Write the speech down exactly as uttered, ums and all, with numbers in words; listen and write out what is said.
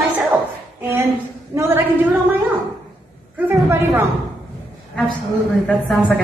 Myself and know that I can do it on my own. Prove everybody wrong. Absolutely. That sounds like a